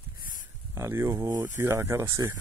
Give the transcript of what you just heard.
Ali eu vou tirar aquela cerca.